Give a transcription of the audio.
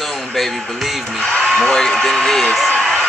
Soon, baby, believe me, more than it is.